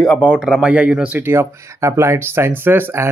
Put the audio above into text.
About Ramaiah University of Applied Sciences.